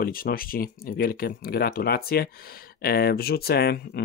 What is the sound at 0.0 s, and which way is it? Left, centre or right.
Speech, left.